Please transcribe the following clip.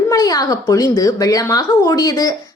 அருள்மழையாக பொழிந்து வெள்ளமாக ஓடியது.